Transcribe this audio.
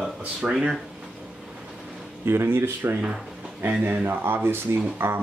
A strainer. You're gonna need a strainer, and then obviously.